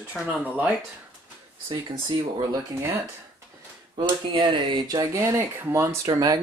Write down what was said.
Turn on the light so you can see what we're looking at. We're looking at a gigantic monster magnet.